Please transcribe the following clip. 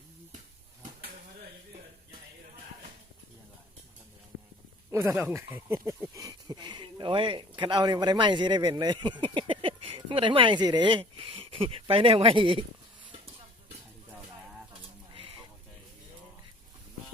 อู้ จะเอาไง โอ้ย คันเอานี่บ่ได้มาจังซี่ได้เป็นเลย บ่ได้มาจังซี่เด้ ไปแนวใหม่อีก เจ้าละ เขายังมา